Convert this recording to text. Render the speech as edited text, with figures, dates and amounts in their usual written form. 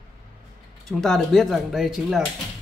Chúng ta được biết rằng đây chính là.